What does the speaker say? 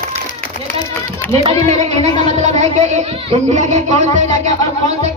नेताजी, मेरे कहने का मतलब है कि इंडिया के कौन से इलाके और कौन से।